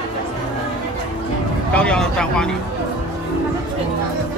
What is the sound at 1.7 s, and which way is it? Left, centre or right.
Speech, centre.